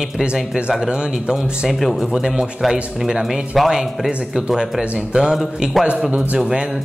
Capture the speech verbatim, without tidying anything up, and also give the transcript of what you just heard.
Empresa é uma empresa grande, então sempre eu, eu vou demonstrar isso primeiramente, qual é a empresa que eu estou representando e quais produtos eu vendo.